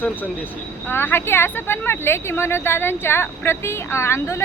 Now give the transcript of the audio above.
संदेश. हाके असं पण म्हटले की मनोजदादांच्या प्रति आंदोलन.